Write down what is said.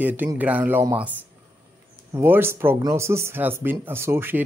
Granulomas. Worse prognosis has been associated.